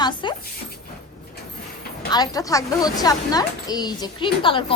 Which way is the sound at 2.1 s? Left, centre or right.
Centre.